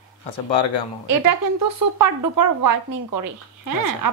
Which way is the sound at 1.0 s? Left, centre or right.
Right.